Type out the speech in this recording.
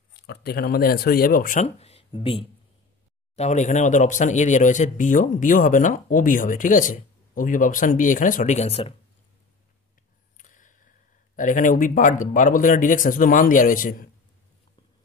অর্থাৎ এখানে আমাদের অ্যান্সার হয়ে যাবে অপশান বি। তাহলে এখানে আমাদের অপশান এ দেওয়া রয়েছে বিও, বিও হবে না, ওবি হবে, ঠিক আছে, ওবি হবে, অপশান বি এখানে সঠিক অ্যান্সার। আর এখানে ওবি বার, বার বলতে এখানে ডিরেকশন, শুধু মান দেওয়া রয়েছে।